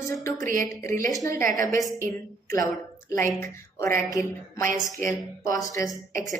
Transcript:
Used to create relational database in cloud like Oracle, MySQL, Postgres, etc.